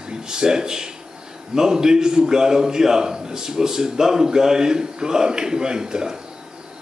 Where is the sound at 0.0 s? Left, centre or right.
Centre.